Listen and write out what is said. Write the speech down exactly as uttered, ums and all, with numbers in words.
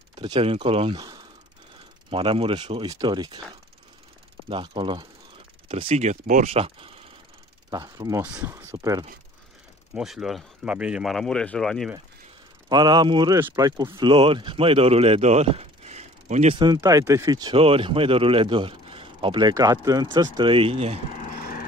Trecem încolo în Maramureșul istoric. Da, acolo, între Sighet, Borșa. Da, frumos, superb. Moșilor, mai bine de Maramureș la nimeni. Maramureș, plai cu flori, măi dorule dor. Unde sunt ai tăi ficiori, măi dorule dor? Au plecat în țări străine.